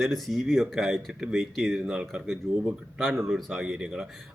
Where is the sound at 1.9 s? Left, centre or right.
Centre.